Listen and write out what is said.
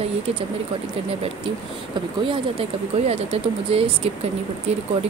ये कि जब मैं रिकॉर्डिंग करने बैठती हूँ कभी कोई आ जाता है, कभी कोई आ जाता है, तो मुझे स्किप करनी पड़ती है रिकॉर्डिंग।